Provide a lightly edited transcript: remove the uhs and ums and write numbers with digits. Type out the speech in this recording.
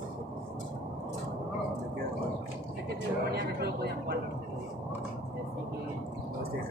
Es que se suponía que solo podían jugar los.